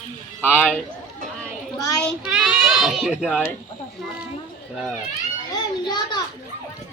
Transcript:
Hi. Bye. Hi.